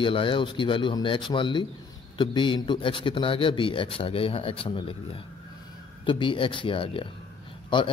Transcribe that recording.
आया, उसकी वैल्यू हमने x मान ली, तो b into x कितना आ गया, bx आ गया। यहाँ x हमने लिख दिया तो bx ये आ गया। और।